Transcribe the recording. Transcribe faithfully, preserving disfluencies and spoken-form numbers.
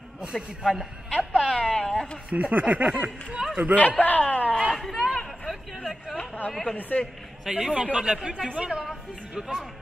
On sait qu'ils prennent Uber. Uber. Uber. Ok, d'accord. Ah, vous connaissez? Ça y est, il fait encore de la pub, tu vois.